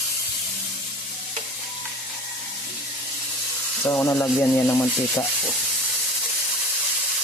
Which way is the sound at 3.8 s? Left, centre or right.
Centre.